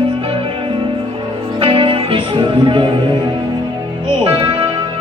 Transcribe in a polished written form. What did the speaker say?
E sorridere. Oh!